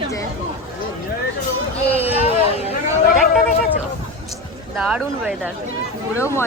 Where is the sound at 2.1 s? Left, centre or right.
Left.